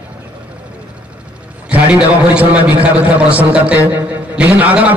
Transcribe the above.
खिलाड़ी दवा परिचय में बिखरा बिखरा प्रदर्शन करते हैं, लेकिन अगर आप।